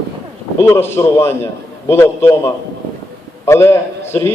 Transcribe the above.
Було розчарування, була втома. Але Сергій